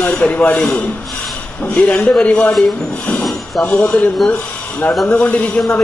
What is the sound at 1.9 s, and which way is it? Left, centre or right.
Speech, centre.